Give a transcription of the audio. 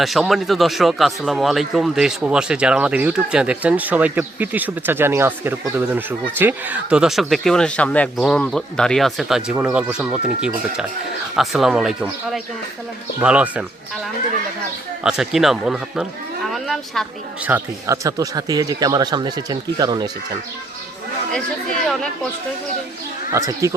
সম্মানিত দর্শক, আসসালামু আলাইকুম। দেশ প্রবাসে যারা আমাদের ইউটিউব চ্যানেল দেখছেন সবাইকে প্রীতি শুভেচ্ছা জানিয়ে আজকের প্রতিবেদন শুরু করছি। তো দর্শক, দেখতে পাচ্ছেন সামনে এক বোন দাঁড়িয়ে আছে, তার জীবনের গল্প শুনবো, তিনি কি বলতে চায়। আসসালামু আলাইকুম। ওয়ালাইকুম আসসালাম। ভালো আছেন? আলহামদুলিল্লাহ ভালো। আচ্ছা, কি নাম বোন আপনার? আমার নাম সাথী। সাথী। আচ্ছা, তো সাথী, এই যে ক্যামেরার সামনে এসেছেন, কি কারণে এসেছেন? এসেছি অনেক কষ্ট করে। আচ্ছা, কি